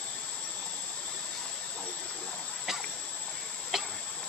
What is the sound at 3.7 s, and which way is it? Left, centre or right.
Tick-tock, centre.